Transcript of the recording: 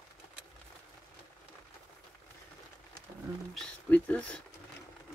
Squeezes.